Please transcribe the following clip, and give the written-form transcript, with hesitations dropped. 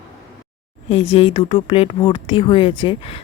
এই যে এই দুটো প্লেট ভর্তি হয়েছে।